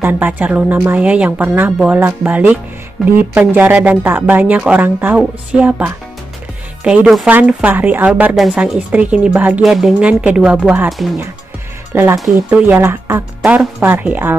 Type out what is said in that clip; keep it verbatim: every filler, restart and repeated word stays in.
Mantan pacar Luna Maya yang pernah bolak-balik di penjara dan tak banyak orang tahu siapa. Kehidupan Fachri Albar dan sang istri kini bahagia dengan kedua buah hatinya. Lelaki itu ialah aktor Fachri Albar.